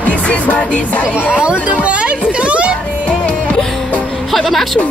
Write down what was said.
This is my desire. Got my island vibes going. Hope I'm actually.